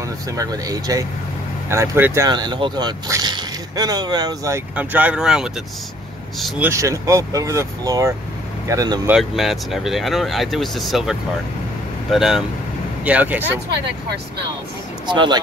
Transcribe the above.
To the flea market with AJ, and I put it down, and the whole car went and over. I was like, I'm driving around with it slushing all over the floor. Got in the mud mats and everything. I don't. It was the silver car, but yeah, okay. That's why that car smells. It smelled like.